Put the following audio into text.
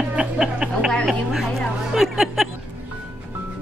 Hôm qua bị mới thấy đâu.